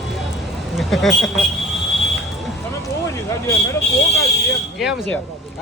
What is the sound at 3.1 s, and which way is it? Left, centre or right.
Speech, centre.